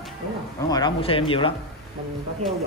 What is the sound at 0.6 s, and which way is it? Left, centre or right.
Speech, centre.